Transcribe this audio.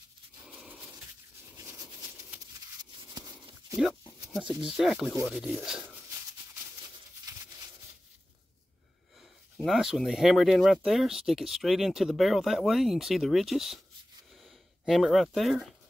Yep, that's exactly what it is. Nice when they hammer it in right there. Stick it straight into the barrel that way. You can see the ridges. Hammer it right there.